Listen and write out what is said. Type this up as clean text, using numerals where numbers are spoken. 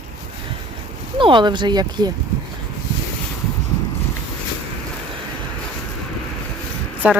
Ну, але вже як є. Зараз.